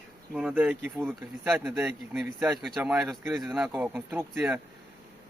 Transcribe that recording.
Ну, на деяких вуликах висять, на деяких не висять, хоча майже скрізь однакова конструкція.